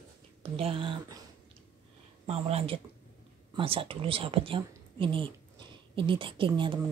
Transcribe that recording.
Bunda mau lanjut masak dulu sahabat ya. Ini dagingnya teman.